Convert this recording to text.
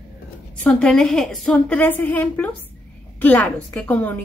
Son tres ejemplos claros que